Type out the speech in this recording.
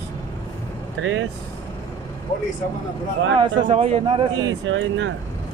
Tres. Ah, este se va a llenar este. Sí, se va a llenar.